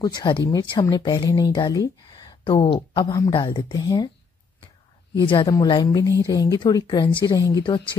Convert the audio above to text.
कुछ हरी मिर्च हमने पहले नहीं डाली तो अब हम डाल देते हैं। ये ज़्यादा मुलायम भी नहीं रहेंगी, थोड़ी क्रंची रहेंगी तो अच्छी।